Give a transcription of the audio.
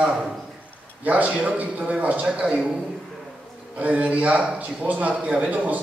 Ďalšie roky, ktoré vás čakajú, preveria, či poznatky a vedomosti